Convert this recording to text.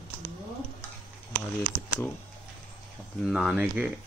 और ये किट्टू अपने नाने के।